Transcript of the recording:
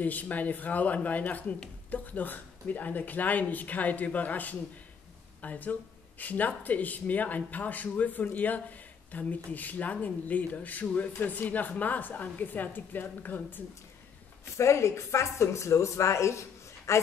Ich meine Frau an Weihnachten doch noch mit einer Kleinigkeit überraschen. Also schnappte ich mir ein paar Schuhe von ihr, damit die Schlangenlederschuhe für sie nach Maß angefertigt werden konnten. Völlig fassungslos war ich, als